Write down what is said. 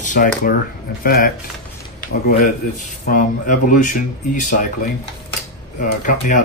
Cycler. In fact, I'll go ahead. It's from Evolution E-Cycling, a company out